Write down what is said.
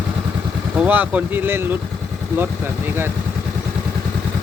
เพราะว่าคนที่เล่นรถแบบนี้ก็